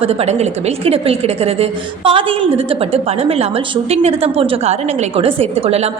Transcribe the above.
படங்களுக்கு மேல் கிடப்பில் கிடக்கிறது. பாதியில் நிறுத்தப்பட்டு பணம் இல்லாமல் ஷூட்டிங் நிறுத்தம் போன்ற காரணங்களை கூட சேர்த்துக் கொள்ளலாம்.